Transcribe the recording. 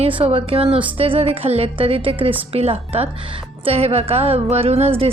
सोबत किंवा नुसते जरी खाल्लेत तरी ते क्रिस्पी लागतात. तर हे बघा, वरूनच.